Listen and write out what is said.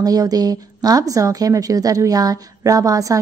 ငရုတ်သီး၊ ငါးပုစွန်၊ ခဲမဖြူ၊ သတ္တုရိုင်း၊ ရာဘာစ